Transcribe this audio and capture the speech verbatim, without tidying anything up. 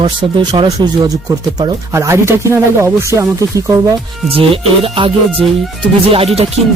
হোয়াটসঅ্যাপে সরাসরি যোগাযোগ করতে পারো। আর আইডিটা কেনার আগে অবশ্যই আমাকে কি করবা যে এর আগে যেই তুমি যে আইডিটা কিনবে।